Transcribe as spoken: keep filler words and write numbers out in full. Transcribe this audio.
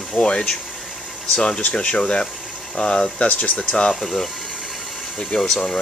Voyage. So I'm just gonna show that. Uh, that's just the top of the, that goes on right.